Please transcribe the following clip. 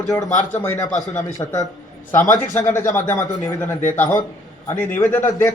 जवळ मार्च महिन्यापासून आम्ही सतत सामाजिक संघटनेच्या माध्यमातून निवेदनं देत आहोत आणि निवेदनं देत.